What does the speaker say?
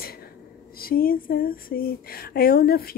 She is so sweet. I own a few.